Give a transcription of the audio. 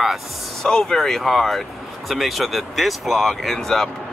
So very hard to make sure that this vlog ends up